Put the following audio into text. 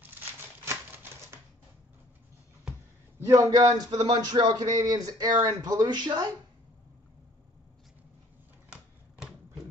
Young Guns for the Montreal Canadiens, Aaron Palushaj.